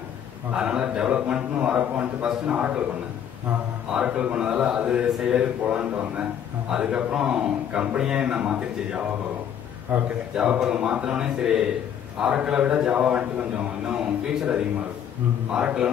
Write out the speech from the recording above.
அதனால டெவலப்மெண்ட்னு வரப்போ வந்துட்டு ஃபர்ஸ்ட் நான் ஆரக்கல் பண்ணேன். ஆரக்கல் பண்ணதால அது சைடே போகலான்ட்டு வந்தேன். அதுக்கப்புறம் கம்பெனியே என்ன மாத்திருச்சு ஜாவா பக்கம். ஜாவா பக்கம் மாத்தினோடனே சரி, ஆரக்கிளை விட ஜாவா வந்துட்டு கொஞ்சம் இன்னும் ஃபியூச்சர் அதிகமாக இருக்கும். ஆரக்கிள்.